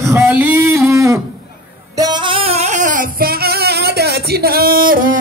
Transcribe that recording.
خليل دعا فعادت نار.